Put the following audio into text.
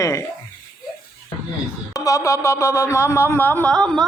বাবা বাবা বাবা মা মা মা মা মা।